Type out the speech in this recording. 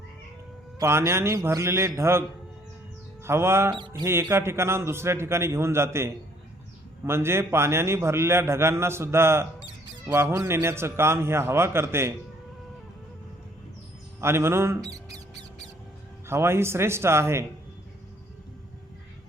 पाण्याने भरलेले ढग हवा हे एका ठिकाणाहून दुसऱ्या ठिकाणी घेऊन जाते. म्हणजे पाण्याने भरलेल्या ढगांना सुद्धा वाहून नेण्याचं काम ही हवा करते आणि म्हणून हवा ही श्रेष्ठ आहे.